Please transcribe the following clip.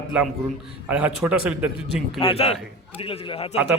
लांब करून आणि हा छोटासा विद्यार्थी जिंकलेला आहे. आता.